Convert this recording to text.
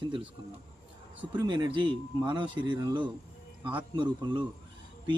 తెలుసుకుందాం. Supreme energy మానవ శరీరంలో ఆత్మ రూపంలో.